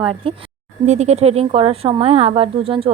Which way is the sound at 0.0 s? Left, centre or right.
Right.